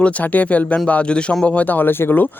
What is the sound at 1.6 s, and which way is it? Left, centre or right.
Speech, left.